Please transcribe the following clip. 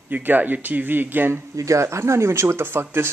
You got your TV again. You got, I'm not even sure what the fuck this